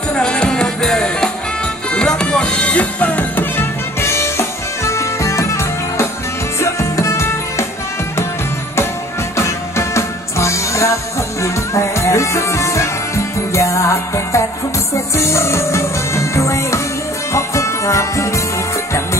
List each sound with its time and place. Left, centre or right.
0.2 s music: centre
3.5 s music: left
9.4 s music: left
15.1 s music: left